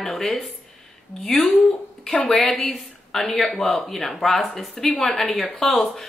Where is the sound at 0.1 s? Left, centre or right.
Centre.